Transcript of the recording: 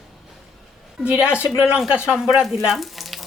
জিরা শুকনো লঙ্কা সম্বরা দিলাম।